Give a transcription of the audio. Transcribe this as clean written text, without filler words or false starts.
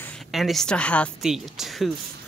And they still have the tooth.